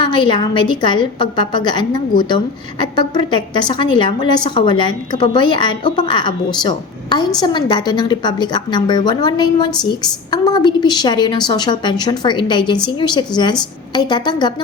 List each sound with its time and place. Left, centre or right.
0.0 s a woman's voice: centre